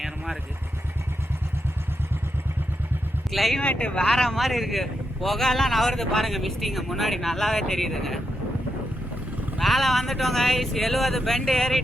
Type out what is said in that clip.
நேரமாக இருக்குது. கிளைமேட்டு வேற மாதிரி இருக்கு. புகையெல்லாம் நவருது பாருங்க. மிஸ்டிங்க முன்னாடி நல்லாவே தெரியுதுங்க. மேலே வந்துட்டோங்க. 70 பெண்டு ஏறி.